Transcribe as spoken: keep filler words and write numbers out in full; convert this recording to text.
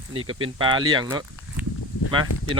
นี่ก็เป็นปลาเลี้ยงเนาะ มาพี่น้อง.